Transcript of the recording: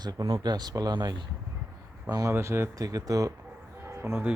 কোনো গাছপালা নাই। বাংলাদেশের থেকে তো কোনো দিক।